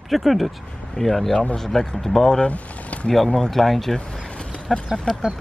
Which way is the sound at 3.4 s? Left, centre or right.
Centre.